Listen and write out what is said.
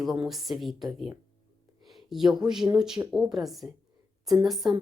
Цілому світові. Його жіночі образи – це насамперед.